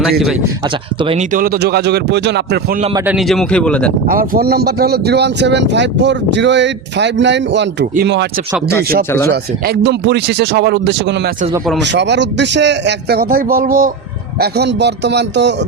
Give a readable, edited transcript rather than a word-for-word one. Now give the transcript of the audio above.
নাকি ভাই? আচ্ছা, তো ভাই নিতে হলে তো যোগাযোগের প্রয়োজন, আপনার ফোন নাম্বারটা নিজে মুখেই বলে দেন। আমার ফোন নাম্বারটা হলো 01754085912। ইমো হোয়াটসঅ্যাপ সব তো আছে ইনশাআল্লাহ। জি, সব কিছু আছে। একদম পরিশেষে সবার উদ্দেশ্যে কোনো মেসেজ বা পরামর্শ? সবার উদ্দেশ্যে একটা কথাই বলবো, এখন বর্তমান তো